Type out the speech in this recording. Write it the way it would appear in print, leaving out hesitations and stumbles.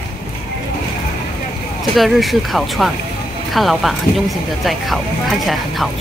这个日式烤串，看老板很用心的在烤，看起来很好。